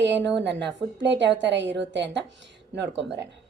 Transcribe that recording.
ಏನು, ನನ್ನ food plate ಯಾವ ಥರ ಇರುತ್ತೆ ಅಂತ ನೋಡ್ಕೊಂಬರೋಣ.